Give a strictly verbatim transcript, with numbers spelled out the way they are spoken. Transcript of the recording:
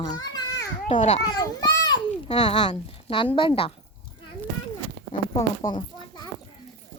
Dora. ஆ ஆ நண்பன்டா. ஆ, போங்க போங்க.